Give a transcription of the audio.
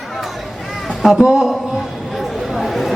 അപ്പോ.